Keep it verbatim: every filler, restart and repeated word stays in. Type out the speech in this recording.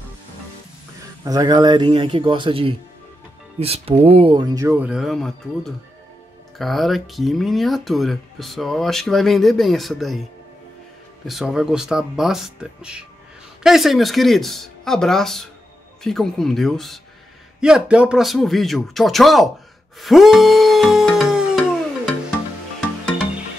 Mas a galerinha aí que gosta de expor em diorama, tudo. Cara, que miniatura. O pessoal acho que vai vender bem essa daí. O pessoal vai gostar bastante. É isso aí, meus queridos. Abraço. Ficam com Deus. E até o próximo vídeo. Tchau, tchau. Fui!